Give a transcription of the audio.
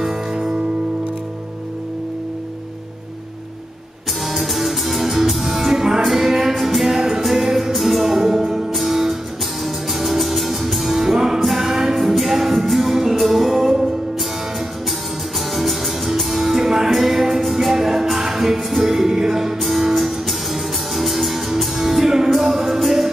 Take my hand together, live alone. One time forget for you alone. Take my hand together, I can scream. You're all the